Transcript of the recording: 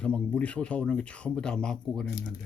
막 물이 솟아오르는 게 전부 다 막고 그랬는데.